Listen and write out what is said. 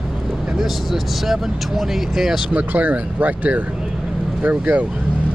And this is a 720S McLaren right there. There we go.